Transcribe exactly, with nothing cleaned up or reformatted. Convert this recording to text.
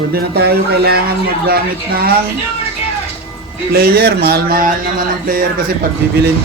Hindi na tayo kailangan maggamit ng player. Mahal-mahal naman ang player kasi pag bibilin.